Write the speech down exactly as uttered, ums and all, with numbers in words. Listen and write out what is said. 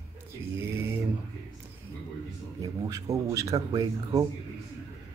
¿Quién? Me busco, busca juego.